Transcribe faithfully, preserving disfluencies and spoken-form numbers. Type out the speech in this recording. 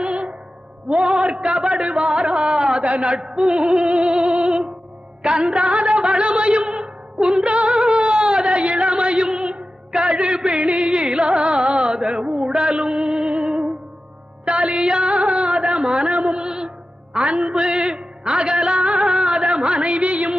ஓர் கபடு வாராத நட்பும் கன்றாத வளமையும் குன்றாத இளமையும் கழுபிணியிலாத உடலும் தலியாத மனமும் அன்பு அகலாத மனைவியும்.